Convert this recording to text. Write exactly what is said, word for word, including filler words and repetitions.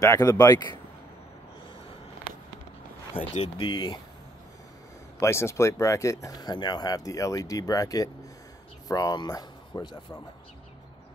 Back of the bike, I did the license plate bracket. I now have the L E D bracket from, where's that from?